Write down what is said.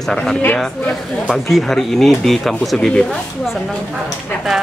Raharja pagi hari ini di kampus UBB? Senang kita.